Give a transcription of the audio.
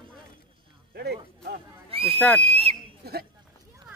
Start.